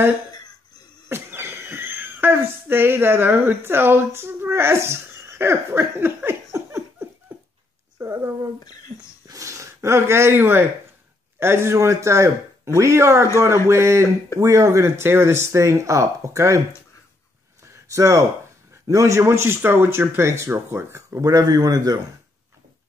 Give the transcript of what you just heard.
I've stayed at a Hotel Express every night. Son of a bitch. Okay, anyway, I just want to tell you, we are going to win. We are going to tear this thing up, okay? So, Nunzio, why don't you start with your picks real quick, or whatever you want to do.